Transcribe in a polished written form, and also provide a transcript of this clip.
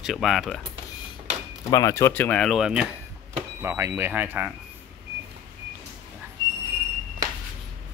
1,3 triệu thôi ạ. Các bác nào chốt chiếc này alo em nhé. Bảo hành 12 tháng.